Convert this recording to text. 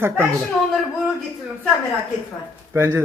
Ben şimdi onları boru getiririm. Sen merak etme. Bence de.